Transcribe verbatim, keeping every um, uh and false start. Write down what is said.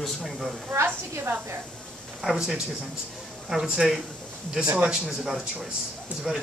A swing voter. For us to give out there. I would say two things. I would say this election is about a choice. It's about a